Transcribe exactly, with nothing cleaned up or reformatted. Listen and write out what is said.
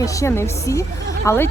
Ще не всі, але.